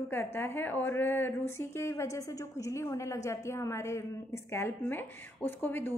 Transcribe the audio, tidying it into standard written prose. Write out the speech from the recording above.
करता है और रूसी की वजह से जो खुजली होने लग जाती है हमारे स्कैल्प में, उसको भी दूर।